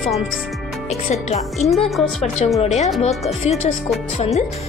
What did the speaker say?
Forms etcetera. இந்த course படித்தவங்களுடைய work future scopes வந்து.